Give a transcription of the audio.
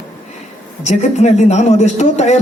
ಜಗತ್ತಿನಲ್ಲಿ ನಾನು ಅದೆಷ್ಟೋ ತಯಾರು.